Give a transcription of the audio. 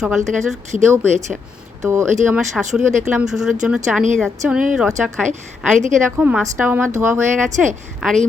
সকাল থেকে আসার খিদেও পেয়েছে। তো এইদিকে আমার শাশুড়িও দেখলাম শ্বশুরের জন্য চা নিয়ে যাচ্ছে, উনি রচা খায়। আর এদিকে দেখো মাছটাও আমার ধোয়া হয়ে গেছে। আর এই